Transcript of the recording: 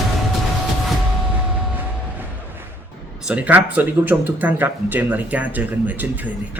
สวัสดีครับ สวัสดีคุณผู้ชมทุกท่านครับ ผมเจมส์นาฬิกาเจอกันเหมือนเช่นเคยนะค